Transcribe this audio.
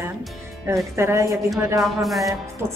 které je vyhledávané v podstatě.